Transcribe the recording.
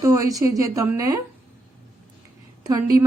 હોય છે જે તમને ઠંડીમાં.